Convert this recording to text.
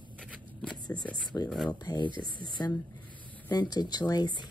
This is a sweet little page. This is some vintage lace.